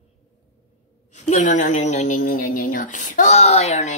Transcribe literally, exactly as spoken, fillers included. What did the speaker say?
No, no, no, no, no, no, no, no, no, no. Oh,